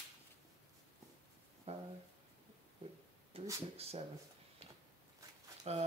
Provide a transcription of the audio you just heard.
5, 3, 6, 7.